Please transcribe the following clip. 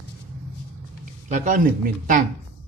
แล้วก็ 1 มิลตั้ง